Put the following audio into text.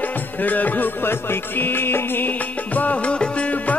रघुपति कीन्ही बहुत।